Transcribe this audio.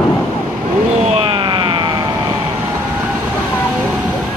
Wow.